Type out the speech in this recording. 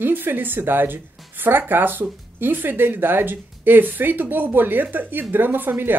infelicidade, fracasso, infidelidade, efeito borboleta e drama familiar.